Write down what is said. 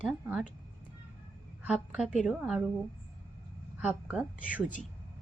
আর half কাপেরও আরও half cup সুজি।